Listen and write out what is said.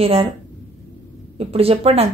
చేరారు. ఇప్పుడు చెప్పండి.